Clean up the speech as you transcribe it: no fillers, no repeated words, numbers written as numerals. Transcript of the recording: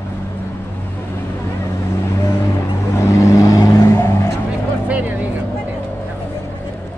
La mejor feria, diga.